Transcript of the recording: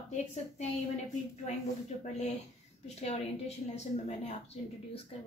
आप देख सकते हैं ये मैंने अपनी ड्राइंग बुक जो पहले पिछले ओरिएंटेशन लेसन में मैंने आपसे इंट्रोड्यूस करवाई।